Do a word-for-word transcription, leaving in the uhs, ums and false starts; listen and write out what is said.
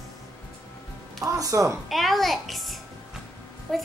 Awesome. Alex.